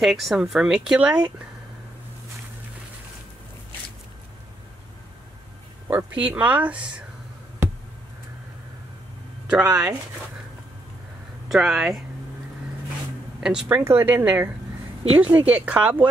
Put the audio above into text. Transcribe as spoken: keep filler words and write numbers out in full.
Take some vermiculite or peat moss, dry, dry, and sprinkle it in there. Usually get cobwebs.